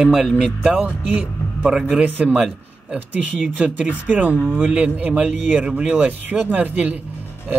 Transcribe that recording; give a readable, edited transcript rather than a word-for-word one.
Эмаль-Металл и Прогресс-Эмаль. В 1931 в Лен-Эмальер влилась еще одна артель.